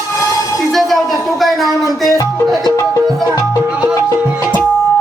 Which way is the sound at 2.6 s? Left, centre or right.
Left.